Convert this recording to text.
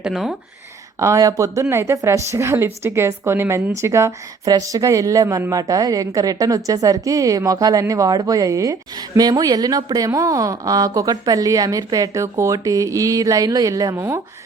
Return. పొద్దున్నైతే ఫ్రెష్గా lipstick వేసుకొని మంచిగా ఫ్రెష్గా వెళ్ళామన్నమాట. ఇంకా రిటర్న్ వచ్చేసరికి ముఖాలన్నీ వాడిపోయాయి. మేము వెళ్ళినప్పుడేమో కూకట్పల్లి, అమీర్పేట, కోటి ఈ లైన్లో వెళ్ళాము.